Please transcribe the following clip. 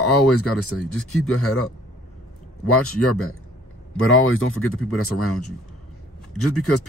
Always got to say, just keep your head up. Watch your back. But always don't forget the people that surround you. Just because